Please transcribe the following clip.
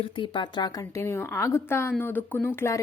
ಕೀರ್ತಿ ಪಾತ್ರ ಕಂಟಿನ್ಯೂ ಆಗುತ್ತಾ ಅನ್ನೋದಕ್ಕೂ ಕ್ಲಾರಿಟಿ.